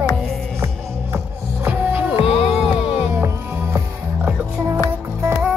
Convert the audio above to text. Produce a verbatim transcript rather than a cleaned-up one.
Ooh.